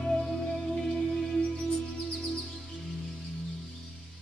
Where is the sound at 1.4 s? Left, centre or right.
Left.